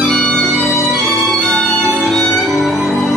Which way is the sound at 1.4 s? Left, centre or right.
Centre.